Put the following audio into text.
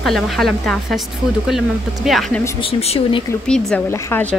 لا محل متاع fast food وكل ما بالطبيعة إحنا مش باش نمشيو ناكلوا بيتزا ولا حاجة.